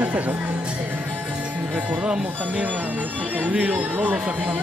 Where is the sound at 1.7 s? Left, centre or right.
Right.